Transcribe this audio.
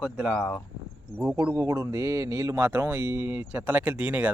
కొద్దిగా గోకుడు గోకుడు ఉంది. నీళ్ళు మాత్రం ఈ చెత్తలకి దిగినాయి కదా.